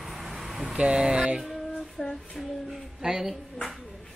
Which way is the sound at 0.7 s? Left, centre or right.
Centre.